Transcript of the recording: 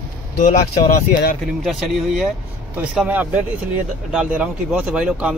2,84,000 kilometre चली हुई है। तो इसका मैं अपडेट इसलिए डाल दे रहा हूँ कि बहुत से भाई लोग काम।